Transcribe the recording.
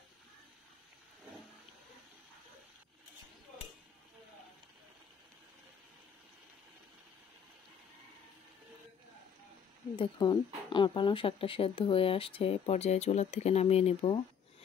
দেখুন আমার পালং শাকটা সেদ্ধ হয়ে আসছে। পর্যায়ে চুলার থেকে নামিয়ে নেব।